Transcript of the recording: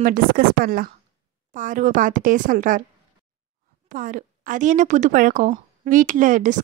நம்ம டிஸ்கஸ் பண்ணலாம். பாருவை பார்த்துட்டே சொல்கிறார். பாரு, அது என்ன புது பழக்கம்? வீட்டில்.